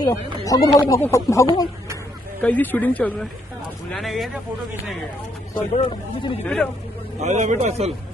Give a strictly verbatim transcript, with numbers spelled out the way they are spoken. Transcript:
भागो भागो भागो भागो भागो। कहीं शूटिंग चल रहा है। बुलाने गए थे, फोटो खींचने गए। आजा बेटा चल।